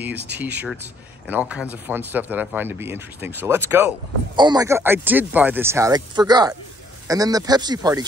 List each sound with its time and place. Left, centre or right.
0.1 s speech: right
0.4 s speech: centre